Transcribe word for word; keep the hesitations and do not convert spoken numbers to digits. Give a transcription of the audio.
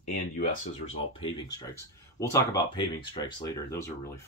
And U S has resolved paving strikes. We'll talk about paving strikes later. Those are really